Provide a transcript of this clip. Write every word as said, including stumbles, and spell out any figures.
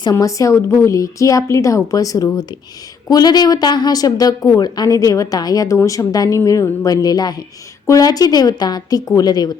समस्या उद्भवली की आपली धावपळ सुरू होते. कुलदेवता हा शब्द कुळ आणि देवता या दोन शब्दांनी मिळून बनलेला आहे. कुळाची देवता ती कुलदेवता.